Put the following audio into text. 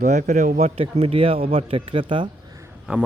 দয়া করে overtake media, overtake ক্রেতা।